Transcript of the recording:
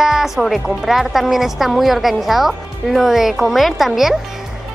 Sobre comprar también está muy organizado. Lo de comer también.